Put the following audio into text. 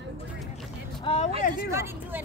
We are zero.